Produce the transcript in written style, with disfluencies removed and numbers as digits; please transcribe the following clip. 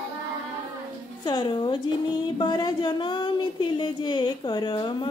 ସରୋଜିନୀ ପରା ଜନମିଥିଲେ ଯେ କରମ।